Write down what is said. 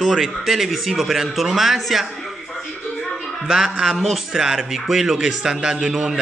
Televisivo per antonomasia va a mostrarvi quello che sta andando in onda.